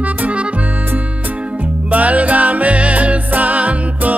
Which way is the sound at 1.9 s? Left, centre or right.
Right.